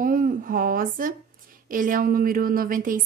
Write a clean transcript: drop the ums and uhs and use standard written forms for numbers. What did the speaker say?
Rosa. Ele é o número 96.